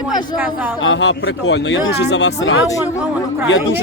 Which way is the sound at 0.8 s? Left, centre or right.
Left.